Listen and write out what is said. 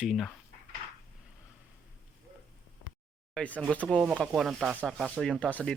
Kusina. Guys, ang gusto ko makakuha ng tasa, kaso yung tasa dito.